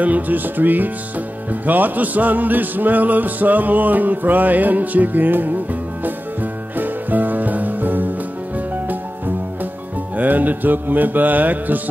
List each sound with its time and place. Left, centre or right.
0.0 s speech: right
6.0 s music: right
10.1 s speech: right